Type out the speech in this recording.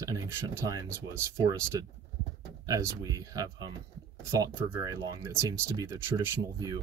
In ancient times was forested, as we have thought for very long. That seems to be the traditional view.